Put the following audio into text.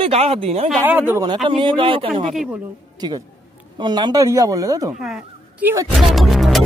গায়ে হাত দিই না, আমি গায়ে হাত দেবো কেন? একটা মেয়ে গায়ে কেন হাত? বলুন। ঠিক আছে, তোমার নামটা রিয়া বললে তাই তো? হ্যাঁ। কি হচ্ছে?